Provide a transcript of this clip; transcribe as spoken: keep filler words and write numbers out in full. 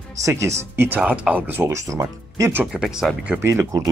sekiz. İtaat algısı oluşturmak. Birçok köpek sahibi köpeğiyle kurduğu